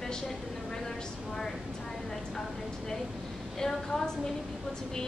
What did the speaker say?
Efficient than the regular smart tire that's out there today. It'll cause many people to be